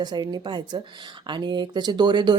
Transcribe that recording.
साईडनी पाहायचं आणि एक त्याचे दोरे दोरे.